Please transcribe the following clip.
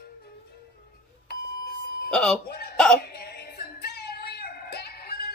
Uh-oh. Uh-oh.